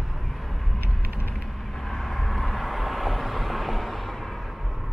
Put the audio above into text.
(no speech)